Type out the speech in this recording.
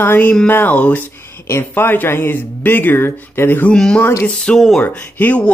Tiny mouse and Fire Dragon is bigger than the Humungousaur. He